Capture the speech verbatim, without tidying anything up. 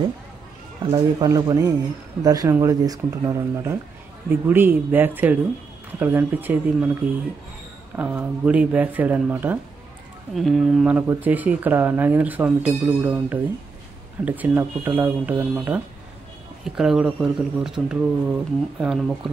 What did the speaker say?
అలాగే పనుల పని దర్శనం కూడా చేసుకుంటున్నారు అనమాట. ఇది గుడి బ్యాక్ సైడ్, అక్కడ కనిపించేది మనకి గుడి బ్యాక్ సైడ్ అనమాట. మనకు వచ్చేసి ఇక్కడ నాగేంద్ర స్వామి టెంపుల్ కూడా ఉంటుంది. అంటే చిన్న పుట్టలాగా ఉంటుంది అనమాట. ఇక్కడ కూడా కోరికలు కోరుతుంటారు, ఏమైనా మొక్కులు.